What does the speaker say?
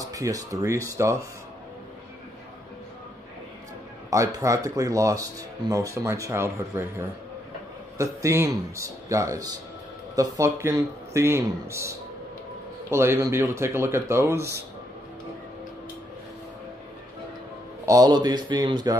PS3 stuff. I practically lost most of my childhood right here. The themes, guys. The fucking themes. Will I even be able to take a look at those? All of these themes, guys.